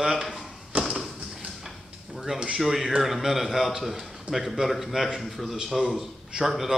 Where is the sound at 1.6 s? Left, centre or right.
Centre.